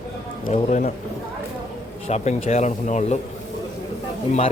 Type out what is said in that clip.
ఎవరైనా షాపింగ్ చేయాలనుకునే వాళ్ళు ఈ.